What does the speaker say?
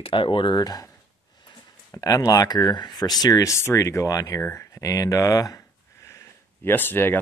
I ordered an end locker for Series 3 to go on here, and yesterday I got